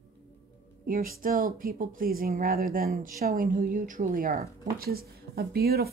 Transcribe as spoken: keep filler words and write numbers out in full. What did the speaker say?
You're still people-pleasing rather than showing who you truly are, which is a beautiful